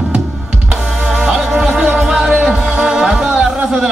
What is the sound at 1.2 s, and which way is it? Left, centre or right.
Music, centre.